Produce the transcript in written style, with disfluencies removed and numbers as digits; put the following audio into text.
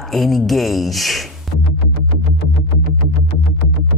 N-Gage.